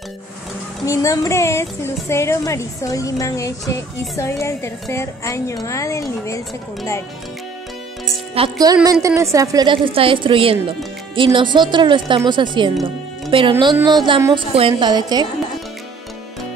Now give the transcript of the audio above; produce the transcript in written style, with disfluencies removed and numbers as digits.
Mi nombre es Lucero Marisol Limán Eche y soy del tercer año A del nivel secundario. Actualmente nuestra flora se está destruyendo y nosotros lo estamos haciendo, pero no nos damos cuenta de que.